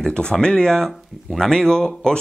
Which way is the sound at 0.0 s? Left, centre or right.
Centre.